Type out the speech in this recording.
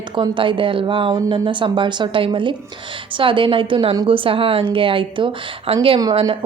ಎತ್ಕೊತಾ ಇದ್ದೆ ಅಲ್ವಾ ಅವನನ್ನು ಸಂಭಾಳಿಸೋ ಟೈಮಲ್ಲಿ. ಸೊ ಅದೇನಾಯಿತು, ನನಗೂ ಸಹ ಹಂಗೆ ಆಯಿತು. ಹಾಗೆ.